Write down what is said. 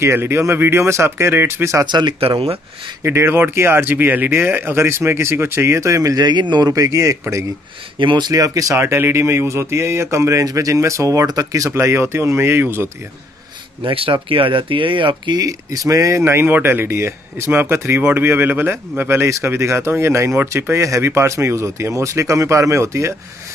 की LED, और मैं वीडियो में सबके रेट्स भी साथ साथ लिखता रहूँगा। ये 1.5 वाट की RGB LED है, अगर इसमें किसी को चाहिए तो ये मिल जाएगी, 9 रुपये की एक पड़ेगी। ये मोस्टली आपकी 60 LED में यूज़ होती है या कम रेंज में जिनमें 100 वाट तक की सप्लाई होती है उनमें ये यूज़ होती है। नेक्स्ट आपकी आ जाती है ये आपकी, इसमें 9 what LED है, इसमें आपका 3 वाट भी अवेलेबल है। मैं पहले इसका भी दिखाता हूँ। ये 9 what chip है, ये हैवी पार्ट्स में यूज़ होती है, मोस्टली कम ही पावर में होती है।